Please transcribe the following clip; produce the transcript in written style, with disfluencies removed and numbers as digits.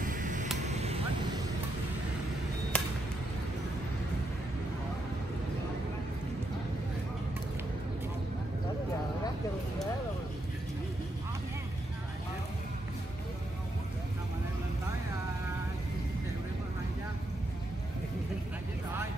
Đến giờ rát chân ghế luôn.